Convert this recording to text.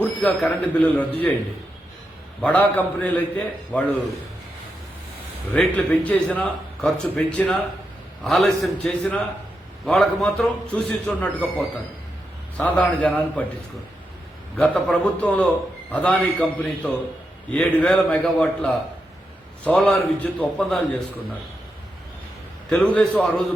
పూర్తిగా కరెంటు బిల్లులు రద్దు చేయండి. బడా కంపెనీలు అయితే వాళ్ళు రేట్లు పెంచేసినా, ఖర్చు పెంచినా, ఆలస్యం చేసినా వాళ్ళకు మాత్రం చూసి చూడనట్టుగా పోతారు. సాధారణ జనాన్ని పట్టించుకోరు. గత ప్రభుత్వంలో అదానీ కంపెనీతో 7,000 మెగావాట్ల సోలార్ విద్యుత్ ఒప్పందాలు చేసుకున్నారు. తెలుగుదేశం ఆ రోజు.